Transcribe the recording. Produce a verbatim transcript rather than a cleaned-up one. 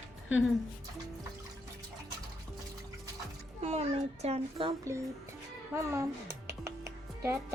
মামের চান কমপ্লিট। মামাম, টাটা।